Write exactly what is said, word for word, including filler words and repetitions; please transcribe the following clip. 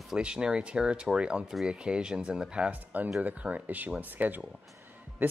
Deflationary territory on three occasions in the past under the current issuance schedule. This